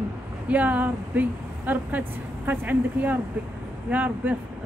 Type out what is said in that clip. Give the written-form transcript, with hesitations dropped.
يا ربي بقات عندك يا ربي، يا ربي.